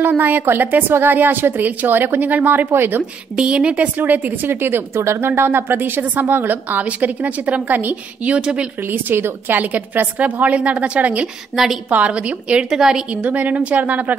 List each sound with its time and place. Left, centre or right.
0.0 s speech: right
3.0 s speech: centre
8.8 s speech: right
11.5 s a woman's voice: centre
11.9 s a woman's voice: centre
13.1 s speech: right